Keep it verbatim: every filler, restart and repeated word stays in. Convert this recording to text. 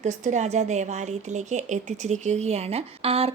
ക്രിസ്തുരാജ ദേവാലയത്തിലേക്ക് എത്തിച്ചിരിക്കുകയാണ്. ആർ.